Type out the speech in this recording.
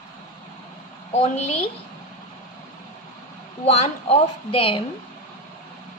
Only one of them.